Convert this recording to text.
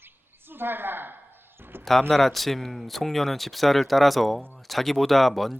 다음날 아침 송년은 집사를 따라서 자기보다 먼저